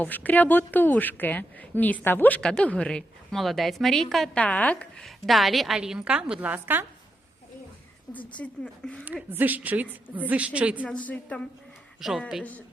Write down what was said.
Шкряботушки. Ніс та вушка догори. Молодець, Марійка. Так. Далі, Алінка, будь ласка. Зищить. Зищить. Над житом. Жовтий.